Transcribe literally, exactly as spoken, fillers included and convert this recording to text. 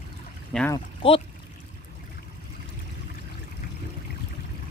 Nyangkut.